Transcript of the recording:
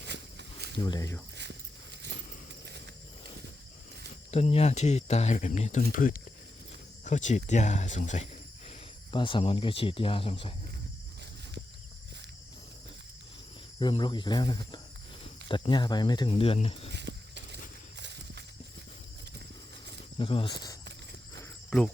ดูแลอยู่ ต้นหญ้าที่ตายแบบนี้ต้นพืช เขาฉีดยาสงสัย ป้าสมอนก็ฉีดยาสงสัย เริ่มรกอีกแล้วนะครับ ตัดหญ้าไปไม่ถึงเดือนนะ แล้วก็ ปลูก